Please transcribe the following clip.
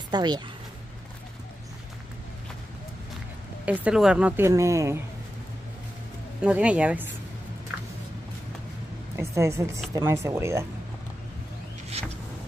Está bien. Este lugar no tiene llaves. Este es el sistema de seguridad.